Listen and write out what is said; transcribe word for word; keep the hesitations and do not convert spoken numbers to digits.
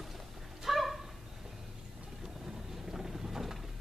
Tunnel.